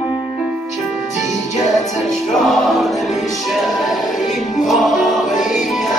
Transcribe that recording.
که دیگه تکرار نمی‌شه این واقعیت.